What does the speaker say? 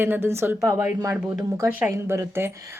ಅನ್ನೋದನ್ನು ಸ್ವಲ್ಪ ಅವಾಯ್ಡ್ ಮಾಡ್ಬೋದು, ಮುಖ ಶೈನ್ ಬರುತ್ತೆ.